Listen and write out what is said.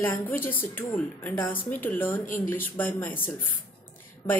Language is a tool and asked me to learn English by myself. By